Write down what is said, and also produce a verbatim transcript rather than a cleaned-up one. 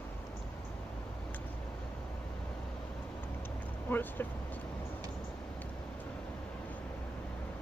What's the difference?